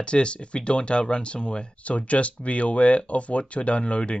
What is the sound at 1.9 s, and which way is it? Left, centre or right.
Speech, left.